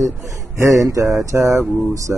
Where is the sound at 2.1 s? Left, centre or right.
Right.